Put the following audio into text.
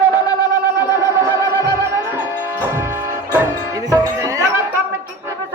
ಜಗತ್ತೊಮ್ಮೆ ಕಿತ್ತು.